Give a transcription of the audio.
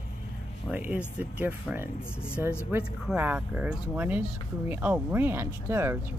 What is the difference? It says with crackers. One is green. Oh, ranch. There's.